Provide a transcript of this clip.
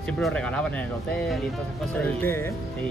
Siempre lo regalaban en el hotel y todas esas cosas. El té, ¿eh? Sí.